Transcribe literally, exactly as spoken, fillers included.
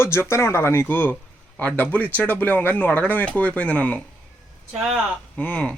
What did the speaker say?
చెప్తానే ఉండాలా నీకు? ఆ డబ్బులు ఇచ్చే డబ్బులు ఏమో కానీ నువ్వు అడగడం ఎక్కువైపోయింది నన్ను. చా. ఉమ్.